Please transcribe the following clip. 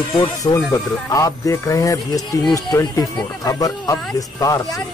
Report Sonbhadra. आप देख रहे हैं BST news 24। खबर अब विस्तार से।